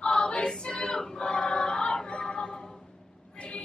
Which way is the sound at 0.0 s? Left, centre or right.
Left.